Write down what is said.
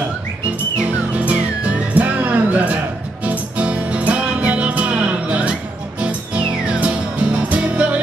Tandara, tandara, mandara.